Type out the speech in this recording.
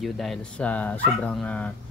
Dahil sa sobrang